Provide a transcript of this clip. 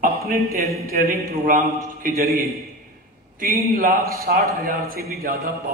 अपने training programme के जरिए 3,60,000 से भी ज़्यादा।